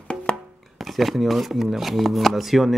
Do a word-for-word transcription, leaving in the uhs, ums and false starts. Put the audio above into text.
Si has tenido inundaciones.